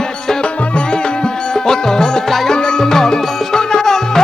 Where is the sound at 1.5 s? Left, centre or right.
Centre.